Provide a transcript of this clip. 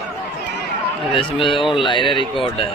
इसमें online record है।